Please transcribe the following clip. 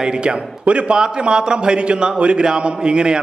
ആയിരിക്കാം. ഒരു പാർട്ടി മാത്രം ഭരിക്കുന്ന ഒരു ഗ്രാമം ഇങ്ങനെയാണ്.